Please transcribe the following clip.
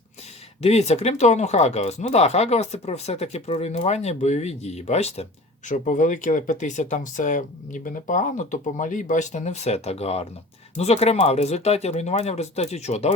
Дивіться, крім того, ну Хагалас. Ну да, Хагалас — це все-таки про руйнування і бойові дії, бачите? Якщо по великій лепетися там все ніби непогано, то по малій, бачите, не все так гарно. Ну, зокрема, в результаті руйнування, в результаті чого? Да?